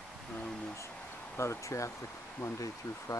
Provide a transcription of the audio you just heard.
There's a lot of traffic Monday through Friday.